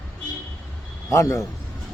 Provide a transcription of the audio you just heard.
Oh no.